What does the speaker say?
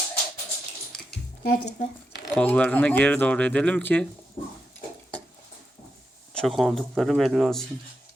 Nerede be? Kollarını geri doğru edelim ki çok oldukları belli olsun.